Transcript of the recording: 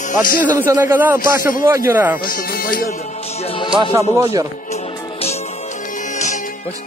Подписываемся на канал Паша Блогера. Паша долбоебер. Паша Блогер.